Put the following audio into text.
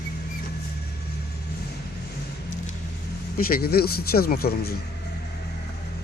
Bu şekilde ısıtacağız motorumuzu.